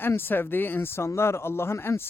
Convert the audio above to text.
En sevdiği insanlar, Allah'ın en